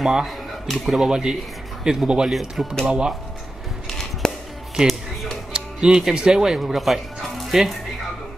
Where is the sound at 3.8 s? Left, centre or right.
Centre.